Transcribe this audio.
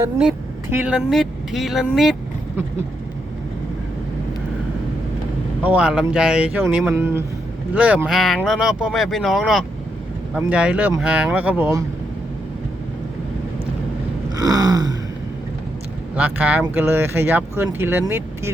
นิด ทีละนิด ทีละนิด เพราะว่าลำไยช่วงนี้มันเริ่มห่างแล้วเนาะ ป้อแม่ปี้น้องเนาะ ลำไยเริ่มห่างแล้วครับผม ราคามันก็เลยขยับขึ้นทีละนิด ที